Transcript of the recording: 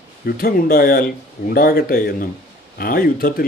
യുദ്ധമുണ്ടായാൽ ഉണ്ടാകട്ടെ എന്നും ആ യുദ്ധത്തിൽ.